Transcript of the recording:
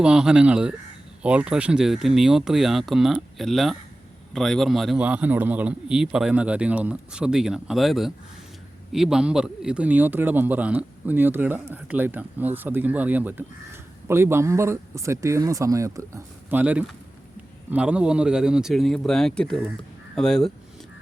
വാഹനങ്ങൾ ഓൾട്രേഷൻ ചെയ്തിട്ട് നിയോ 3 ആക്കുന്ന എല്ലാ ഡ്രൈവർമാരും വാഹന ഉടമകളും ഈ പറയുന്ന കാര്യങ്ങളൊന്ന് ശ്രദ്ധിക്കണം. അതായത് ഈ ബമ്പർ, ഇത് നിയോ 3യുടെ ബമ്പറാണ്, ഇത് നിയോ 3യുടെ ഹെഡ്ലൈറ്റാണ്. നമ്മൾ ശ്രദ്ധിക്കുമ്പോൾ അറിയാൻ പറ്റും. അപ്പോൾ ഈ ബമ്പർ സെറ്റ് ചെയ്യുന്ന സമയത്ത് പലരും മറന്നു പോകുന്നൊരു കാര്യം എന്ന് വെച്ച് കഴിഞ്ഞാൽ ബ്രാക്കറ്റുകളുണ്ട്. അതായത്